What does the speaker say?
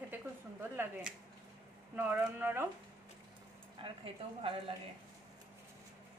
খেতে খুব সুন্দর লাগে, নরম নরম, আর খেতেও ভালো লাগে।